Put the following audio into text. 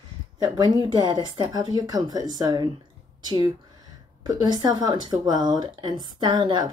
That when you dare to step out of your comfort zone, to put yourself out into the world and stand up.